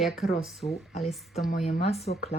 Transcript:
Jak rosół, ale jest to moje masło.